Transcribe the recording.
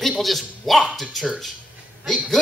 People just walk to church. Eat good.